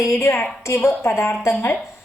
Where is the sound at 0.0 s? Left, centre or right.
Left.